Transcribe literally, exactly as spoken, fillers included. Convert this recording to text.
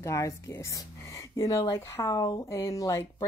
Guys gifts. You know, like how and like.